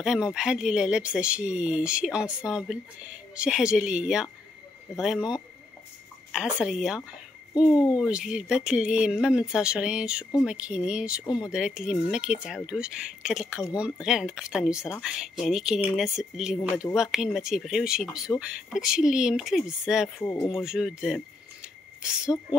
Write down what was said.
Vraiment بحال الا لابسه شي ensemble، شي حاجة اللي هي vraiment عصرية، وجليبات اللي ما منتشرينش وما كاينينش، وموديلات اللي ما كيتعاودوش، كتلقاوهم غير عند قفطان يسرى. يعني كاينين الناس اللي هما دواقين ما تيبغيوش يلبسوا داكشي اللي مثلي بزاف وموجود في السوق.